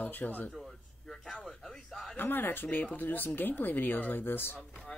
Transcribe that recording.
Chills it. George, you're a coward. At least I might actually be able to do some gameplay videos like this.